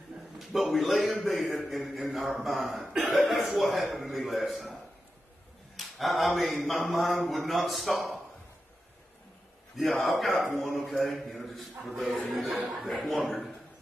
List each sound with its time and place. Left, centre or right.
0.4 s a man's voice: centre
5.8 s a man's voice: centre
10.0 s a man's voice: centre